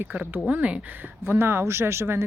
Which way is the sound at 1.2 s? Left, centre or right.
Right.